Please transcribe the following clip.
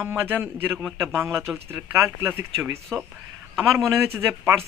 আম্মাজান যেরকম একটা বাংলা চলচ্চিত্রের কাল্ট ক্লাসিক ছবি, সো আমার মনে হয়েছে যে।